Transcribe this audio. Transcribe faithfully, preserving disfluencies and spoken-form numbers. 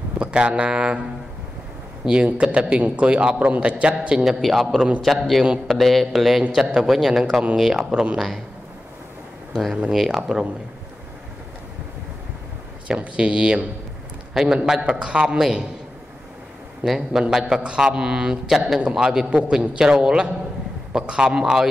បើកាលណាយើងគិតតែពីអង្គុយអប់រំតែចិត្ត ចេញតែពីអប់រំចិត្ត យើងបដេប្រឡែងចិត្តទៅវិញ អាហ្នឹងក៏មិនងាយអប់រំដែរណា មិនងាយអប់រំទេ។ ចឹងព្យាយាមហើយ មិនបាច់បខំទេណា មិនបាច់បខំចិត្តនឹងកុំឲ្យវាពុះកញ្ជ្រោល បខំឲ្យ។